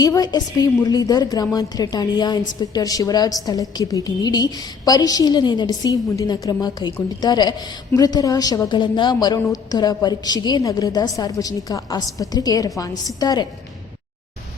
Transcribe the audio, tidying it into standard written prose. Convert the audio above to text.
DYSP Muralidhar, ಗ್ರಾಮಾಂತರ ಠಾಣೆಯ inspector Shivraj ಸ್ಥಳಕ್ಕೆ ಭೇಟಿ ನೀಡಿ ಪರಿಶೀಲನೆ ನಡೆಸಿ ಮುಂದಿನ ಕ್ರಮ ಕೈಗೊಂಡಿದ್ದಾರೆ. ಮೃತರ ಶವಗಳನ್ನು ಮರಣೋತ್ತರ ಪರೀಕ್ಷೆಗೆ ನಗರದ ಸಾರ್ವಜನಿಕ ಆಸ್ಪತ್ರೆಗೆ ರವಾನಿಸಿದ್ದಾರೆ.